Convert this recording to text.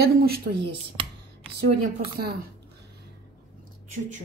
Я думаю, что есть. Сегодня просто чуть-чуть.